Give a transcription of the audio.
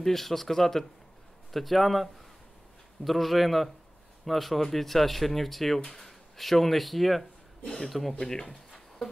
Більш розказати Тетяна, дружина нашого бійця з Чернівців, що в них є і тому подібне.